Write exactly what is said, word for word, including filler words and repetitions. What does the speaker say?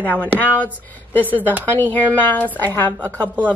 That one out. This is the honey hair mask. I have a couple of